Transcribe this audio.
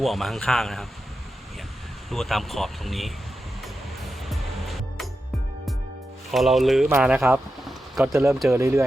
ออกมาข้างๆนะครับ เนี่ยรั่วตามขอบตรงนี้ พอเราลื้อมานะครับ ก็จะเริ่มเจอเรื่อยๆ